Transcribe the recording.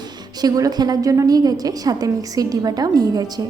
সেগুলো খেলার জন্য নিয়ে গেছে, সাথে মিক্সির ডিবাটাও নিয়ে গেছে।